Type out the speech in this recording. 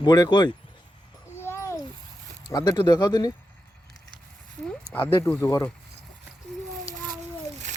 বোড়ে কই? আধে একটু দেখাও দিনি, আধে একটু উঁচু করো।